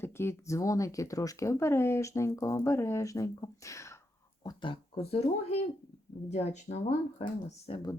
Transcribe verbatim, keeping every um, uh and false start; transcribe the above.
Такі дзвоники трошки обережненько, обережненько. Отак, козироги, вдячна вам, хай у вас все буде.